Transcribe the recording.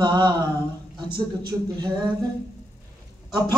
I took a trip to heaven.